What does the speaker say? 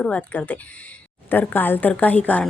सुरुवात करते. तर काल तर काही कारण.